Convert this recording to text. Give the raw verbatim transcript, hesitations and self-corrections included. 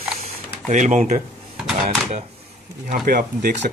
Rail mount है। And यहाँ पे आप देख सकते।